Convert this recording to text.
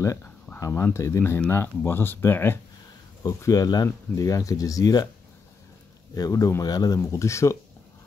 Waxaa maanta idin haynaa boosas beec ah oo ku yaalaan deegaanka Jasiira ee u dhow magaalada Muqdisho.